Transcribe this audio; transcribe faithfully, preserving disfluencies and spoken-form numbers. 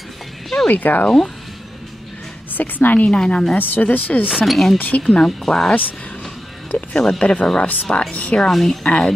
There we go. six ninety-nine on this. So this is some antique milk glass. I did feel a bit of a rough spot here on the edge.